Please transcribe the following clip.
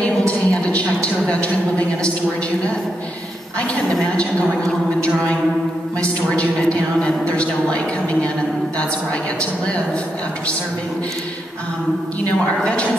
Able to hand a check to a veteran living in a storage unit. I can't imagine going home and drawing my storage unit down and there's no light coming in, and that's where I get to live after serving. You know, our veterans